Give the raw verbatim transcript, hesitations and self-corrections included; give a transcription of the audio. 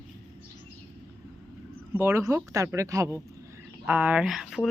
বড় হোক তারপরে খাবো। আর ফুল।